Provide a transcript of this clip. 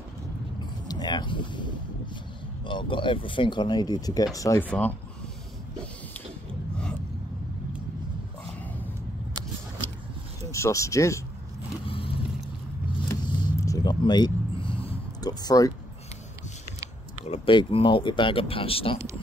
Yeah. Well, I've got everything I needed to get so far. Some sausages. So we've got meat, got fruit, got a big multi-bag of pasta.